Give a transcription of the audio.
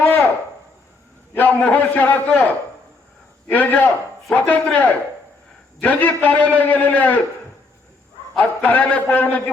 या मोहोळ शहराचं हे जे स्वातंत्र्य आहे, जे जे कार्यालय गेलेले आहेत, आज कार्यालय पळवण्याची.